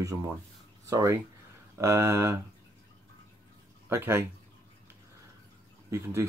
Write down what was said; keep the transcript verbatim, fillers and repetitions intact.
One. Sorry. Uh, okay. You can do.